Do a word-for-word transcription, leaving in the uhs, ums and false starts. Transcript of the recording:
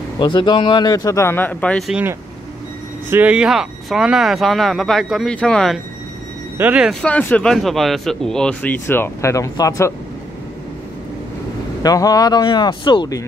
我是公关列车长的一百一十一年十月一号，双南双南，拜拜，关闭车门。六点三十分出发的是五二四一次哦，台东发车。然后花东亚树林。